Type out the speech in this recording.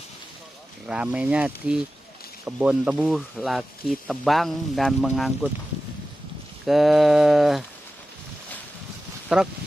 Ramenya di kebun tebu lagi tebang dan mengangkut ke truk.